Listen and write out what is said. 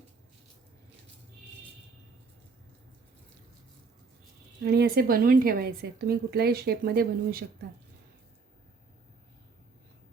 आणि असे बनवून ठेवायचे. तुम्ही कुठल्याही शेपमध्ये बनवू शकता.